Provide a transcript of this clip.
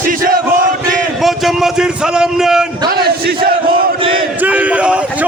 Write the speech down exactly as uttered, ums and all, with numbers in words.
শীষে ভোট দিন। মোয়াজ্জেম মাঝির সালাম নেন। ধানের শীষে ভোট দিন। জিয়া।